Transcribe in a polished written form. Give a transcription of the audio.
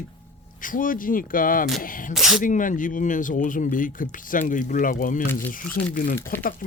추워지니까 매일 패딩만 입으면서 옷은 메이크 비싼 거 입으려고 하면서 수선비는 코딱지.